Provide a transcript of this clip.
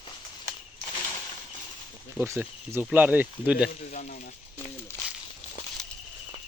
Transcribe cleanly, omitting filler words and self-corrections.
পড়ছে জোপলা রে দুইটা।